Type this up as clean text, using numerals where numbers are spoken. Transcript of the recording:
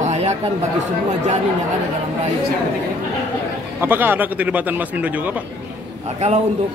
Membahayakan bagi semua janin yang ada dalam rahim. Apakah ada keterlibatan Masmindo juga, Pak? Nah, kalau untuk